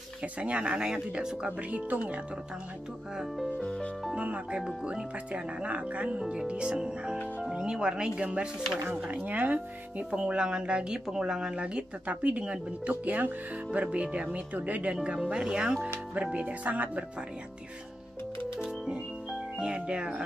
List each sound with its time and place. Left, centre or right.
0.2 s speech: right
1.6 s speech: right
3.2 s speech: centre
3.5 s music: centre
4.2 s speech: right
4.6 s speech: centre
5.3 s speech: right
10.1 s speech: centre
16.2 s speech: right
18.6 s music: centre
19.6 s speech: centre